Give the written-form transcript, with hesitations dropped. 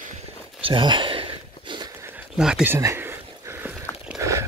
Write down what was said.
Sehän lähti sen.